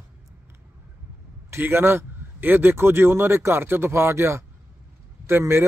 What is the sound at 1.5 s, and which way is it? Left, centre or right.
Speech, right.